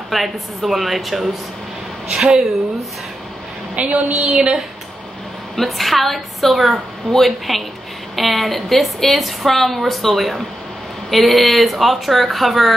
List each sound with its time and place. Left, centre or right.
0.1 s a woman's voice: centre
3.7 s a woman's voice: right
5.6 s a woman's voice: centre